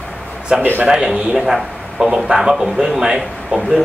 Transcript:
สำเร็จมาได้อย่างนี้นะครับ ผมบอกถามว่าผมปลื้มไหมผมปลื้ม